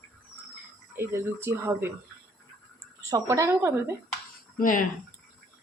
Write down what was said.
এই যে লুচি হবে, সব কটা এখন করে ফেলবে। হ্যাঁ।